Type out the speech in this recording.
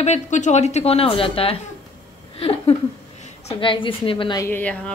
पे कुछ और ही तिकोना हो जाता है। सो गाइस इसने बनाई है यहाँ।